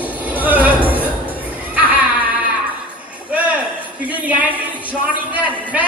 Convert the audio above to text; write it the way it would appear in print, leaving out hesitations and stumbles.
Bugun yangi yil joningda nima?